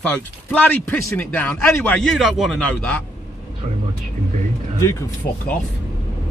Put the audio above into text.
Folks. Bloody pissing it down. Anyway, you don't want to know that. Very much indeed. You can fuck off.